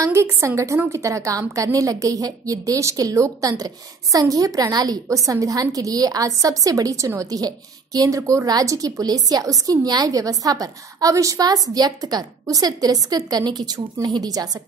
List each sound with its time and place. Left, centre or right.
0.0 s a woman's voice: right
5.0 s a woman's voice: right
8.2 s a woman's voice: right
8.5 s a woman's voice: right
13.7 s a woman's voice: right